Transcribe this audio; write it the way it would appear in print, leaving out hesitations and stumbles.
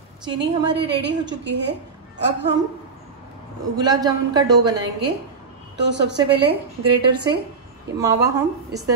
चीनी हमारी रेडी हो चुकी है। अब हम गुलाब जामुन का डो बनाएंगे। तो सबसे पहले ग्रेटर से मावा हम इस तरह।